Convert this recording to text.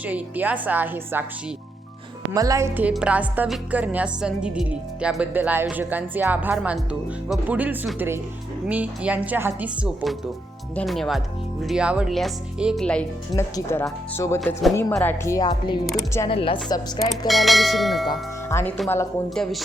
इतिहास आहे साक्षी. मला येथे प्रास्ताविक करण्यास संधी दिली त्याबद्दल आयोजकांचे आभार मानतो व पुढील सूत्रे मी यांच्या हाती सोपवतो. धन्यवाद. व्हिडिओ आवडल्यास एक लाईक नक्की करा. सोबतच मी मराठी या आपल्या यूट्यूब चॅनलला सबस्क्राईब करायला विसरू नका आणि तुम्हाला कोणत्या विषय